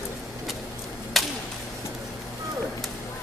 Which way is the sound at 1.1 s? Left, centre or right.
Centre.